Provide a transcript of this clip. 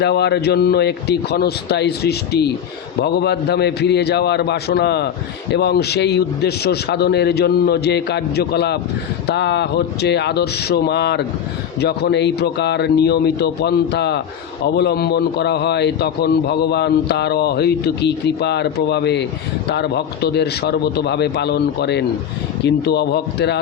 দেওয়ার জন্য একটি ক্ষণস্থায়ী সৃষ্টি, ভগবদ্ধামে ফিরে যাওয়ার বাসনা এবং সেই উদ্দেশ্য সাধনের জন্য যে কার্যকলাপ, তা হচ্ছে আদর্শ মার্গ। যখন এই প্রকার নিয়মিত পন্থা অবলম্বন করা হয়, তখন ভগবান তার অহৈতুকী কৃপার প্রভাবে তার ভক্তদের সর্বতোভাবে পালন করেন। কিন্তু অভক্তেরা।